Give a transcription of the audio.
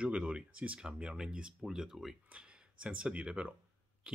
Giocatori si scambiano negli spogliatoi, senza dire però chi.